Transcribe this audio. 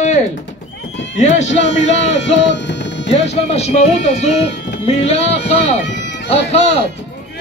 יש למילה הזאת, יש למשמעות הזו מילה אחת, אחת.